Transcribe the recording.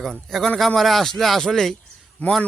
এখন খামারে আসলে আসলেই মন।